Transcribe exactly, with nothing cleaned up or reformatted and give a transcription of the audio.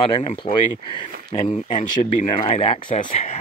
An employee and, and should be denied access.